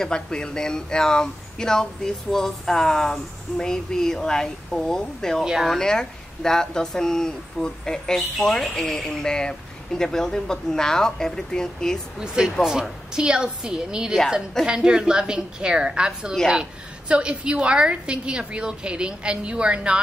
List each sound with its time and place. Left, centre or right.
0.0 s speech: centre
5.4 s a woman's voice: centre
5.7 s speech: centre
12.4 s a woman's voice: centre